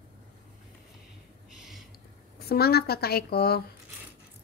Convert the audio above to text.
Semangat Kakak Eko.